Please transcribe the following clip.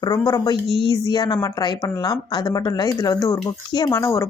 ரொம்ப ரொம்ப ஈஸியாக நம்ம ட்ரை பண்ணலாம். அது மட்டும் இல்லை, இதில் வந்து ஒரு முக்கியமான ஒரு